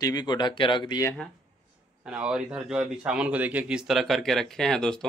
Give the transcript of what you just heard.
TV को ढक के रख दिए हैं, है ना। और इधर जो है बिछावन को देखिए किस तरह करके रखे हैं दोस्तों।